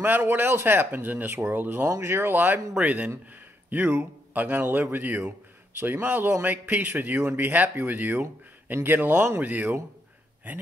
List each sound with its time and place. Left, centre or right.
0.0 s speech: right
1.9 s speech: right
3.7 s speech: right